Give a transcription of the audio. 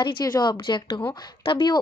चीज़ें ऑब्जेक्ट हो, तभी वो।